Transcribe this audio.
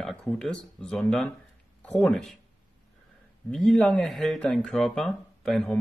Akut ist, sondern chronisch. Wie lange hält dein Körper dein